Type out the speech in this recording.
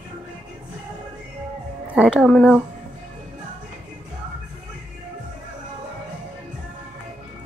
Hi, Domino.